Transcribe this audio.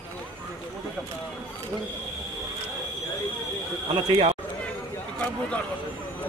అన్న చెయ్యి.